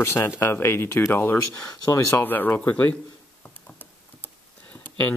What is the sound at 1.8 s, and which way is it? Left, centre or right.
Speech, left.